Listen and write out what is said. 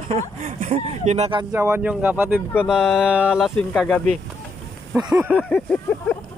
Kinakantsawan yung kapatid ko na lasing kagabi.